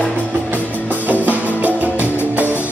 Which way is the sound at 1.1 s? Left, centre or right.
Right.